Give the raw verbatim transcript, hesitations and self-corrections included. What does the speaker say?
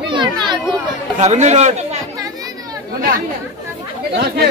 Saruni road.